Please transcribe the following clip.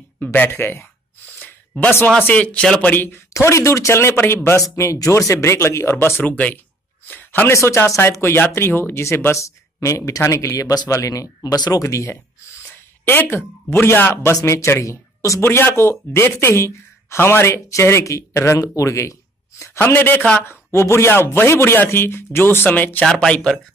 बैठ गए। बस वहां से चल पड़ी। थोड़ी दूर चलने पर ही बस में जोर से ब्रेक लगी और बस रुक गई। हमने सोचा शायद कोई यात्री हो जिसे बस में बिठाने के लिए बस वाले ने बस रोक दी है। एक बुढ़िया बस में चढ़ी। उस बुढ़िया को देखते ही हमारे चेहरे की रंग उड़ गई। हमने देखा वो बुढ़िया वही बुढ़िया थी जो उस समय चारपाई पर।